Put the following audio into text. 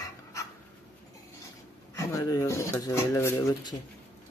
Mui do yo pase lagede gocche.